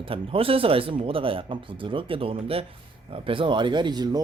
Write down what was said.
탑니다. 홀센서가 있으면 모다가 약간 부드럽게 도는데 배선 와리가리질로